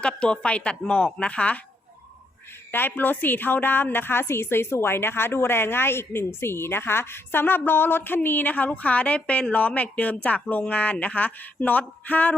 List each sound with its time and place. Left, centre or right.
0.0 s a woman's voice: centre
2.7 s a woman's voice: left
10.7 s a sound: left